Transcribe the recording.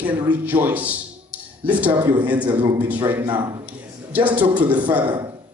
Can rejoice. Lift up your hands a little bit right now. Just talk to the Father.